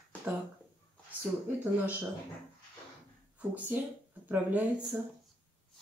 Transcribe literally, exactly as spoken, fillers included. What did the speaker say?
Так, все, это наша фуксия отправляется.